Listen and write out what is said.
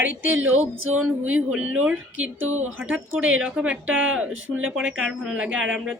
বাড়িতে লোকজন হুই হুল্লোড়, কিন্তু হঠাৎ করে এরকম একটা শুনলে পরে কার ভালো লাগে। আর আমরা।